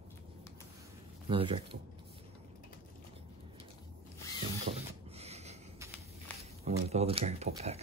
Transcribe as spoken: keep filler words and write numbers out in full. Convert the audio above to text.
Another Dragon Ball. I went with all the Dragon Ball packs.